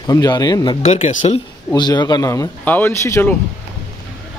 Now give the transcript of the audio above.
हम जा रहे हैं नग्गर कैसल, उस जगह का नाम है। आवंशी चलो।